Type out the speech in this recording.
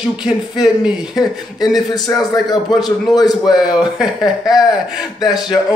You can fit me. And if it sounds like a bunch of noise, well, that's your